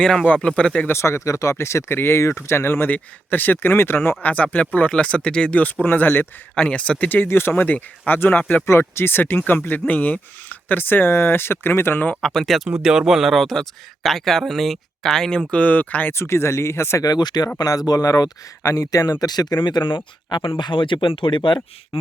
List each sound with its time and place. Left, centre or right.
0.0 s speech: centre
0.9 s speech: left
4.2 s speech: left
6.7 s speech: centre
8.6 s speech: left
12.2 s speech: centre
12.8 s speech: centre; by 16.1 s left
16.1 s speech: left
17.0 s speech: left
17.7 s speech: left
19.2 s speech: left
20.3 s speech: left